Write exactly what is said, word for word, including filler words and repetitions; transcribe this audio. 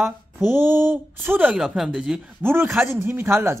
보수력이라고 표현하면 되지. 물을 가진 힘이 달라져.